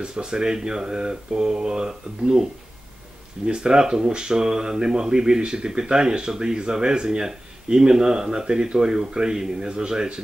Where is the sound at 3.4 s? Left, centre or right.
Centre.